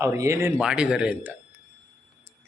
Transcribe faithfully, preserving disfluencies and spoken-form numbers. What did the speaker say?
ಅವ್ರು ಏನೇನು ಮಾಡಿದ್ದಾರೆ ಅಂತ.